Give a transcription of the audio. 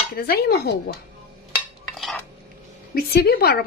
كده زي ما هو، بتسيبيه بره.